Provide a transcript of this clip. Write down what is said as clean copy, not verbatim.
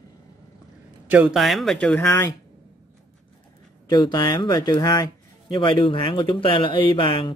Trừ 8 và trừ 2. Trừ 8 và trừ 2. Như vậy đường thẳng của chúng ta là y bằng.